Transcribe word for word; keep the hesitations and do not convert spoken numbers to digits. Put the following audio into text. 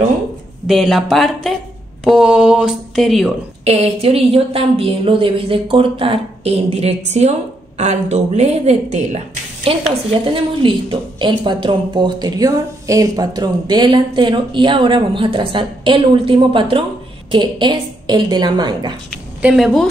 De la parte posterior. Este orillo también lo debes de cortar en dirección al doblez de tela. Entonces ya tenemos listo el patrón posterior, el patrón delantero y ahora vamos a trazar el último patrón, que es el de la manga. Te me